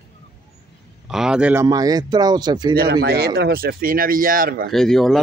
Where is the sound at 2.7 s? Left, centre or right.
Right.